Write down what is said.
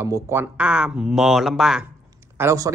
Một con AM53. À đâu, sorry.